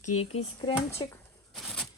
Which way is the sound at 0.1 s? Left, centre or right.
Left.